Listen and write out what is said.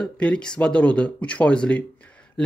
Перекись водорода 3 foizli.